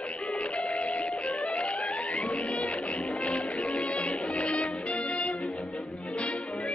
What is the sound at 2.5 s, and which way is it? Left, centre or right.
Music, left.